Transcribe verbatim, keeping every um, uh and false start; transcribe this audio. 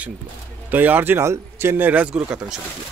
তো এই অরিজিনাল চেন্নাই রাজগুরু কাতান শাড়িগুলো।